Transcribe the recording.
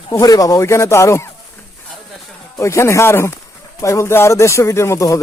ওরে বাবা, ওইখানে তো আরো, ওইখানে আরো ভাই বলতে আরো 150 ফিটের মতো হবে।